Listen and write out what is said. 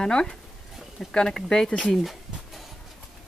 Hoor. Dan kan ik het beter zien.